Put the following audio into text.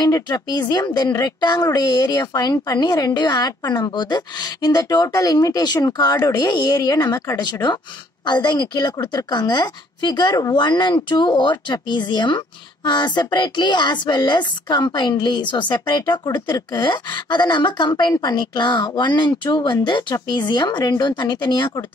Trapezium, தென் ரெக்டாங்கிளுடைய area find பண்ணி ரெண்டையும் add பண்ணும்போது இந்த டோட்டல் இன்விடேஷன் கார்டுடைய ஏரியா நமக்கு கிடைச்சிடும். அதுதான் இங்கே கீழே கொடுத்துருக்காங்க. Figure 1 and 2 are trapezium separately as well as combinedly. So செப்பரேட்டாக கொடுத்துருக்கு, அதை நம்ம கம்பைன் பண்ணிக்கலாம். 1 and 2 வந்து ட்ரபீசியம், ரெண்டும் தனித்தனியாக கொடுத்து.